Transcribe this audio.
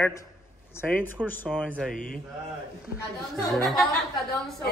Certo? Sem discussões aí. Cada um no seu ponto, cada um no seu